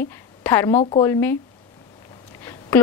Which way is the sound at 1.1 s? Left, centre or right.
Centre.